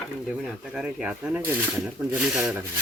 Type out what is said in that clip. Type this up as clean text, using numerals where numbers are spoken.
जमीन आता करायची, आता नाही जमीन करणार, पण जमीन करायला लागणार.